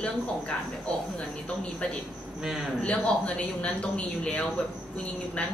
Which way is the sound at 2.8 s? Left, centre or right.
Centre.